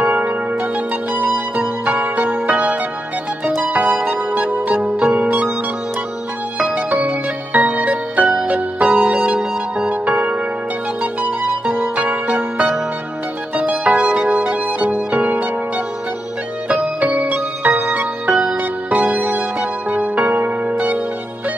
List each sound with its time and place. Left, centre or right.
0.0 s music: right
6.9 s music: right
16.6 s music: right